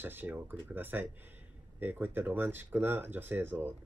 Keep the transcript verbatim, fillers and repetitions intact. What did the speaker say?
写真をお送りください。えー、こういったロマンチックな女性像。